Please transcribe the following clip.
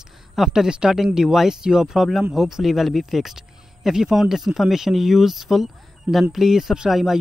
After restarting device, your problem hopefully will be fixed. If you found this information useful, then please subscribe my